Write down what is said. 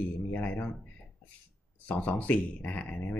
มีอะไรต้อง 224 นะฮะอันนี้